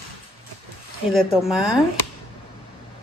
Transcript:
Y de tomar.